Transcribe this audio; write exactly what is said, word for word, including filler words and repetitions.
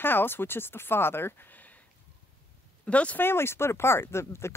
House, which is the father, those families split apart. The, the